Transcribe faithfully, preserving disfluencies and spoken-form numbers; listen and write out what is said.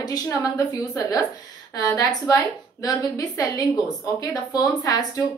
Competition among the few sellers. Uh, that's why there will be selling cost. Okay, the firms has to.